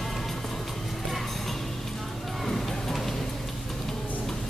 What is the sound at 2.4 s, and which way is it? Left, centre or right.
Music, centre.